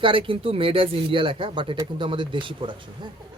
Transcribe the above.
কারে কিন্তু made as India লেখা, বাট এটা কিন্তু আমাদের দেশি প্রোডাকশন। হ্যাঁ।